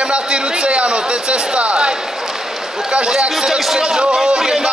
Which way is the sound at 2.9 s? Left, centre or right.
Right.